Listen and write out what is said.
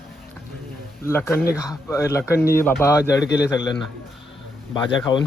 लखननी बाबा जड केले सगळ्यांना भाज्या खाऊन.